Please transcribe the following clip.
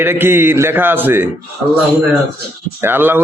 এটা কি লেখা আছে? আল্লাহ আছে। আল্লাহ।